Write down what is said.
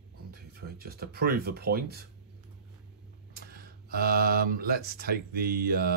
1, 2, 3, just to prove the point. Let's take the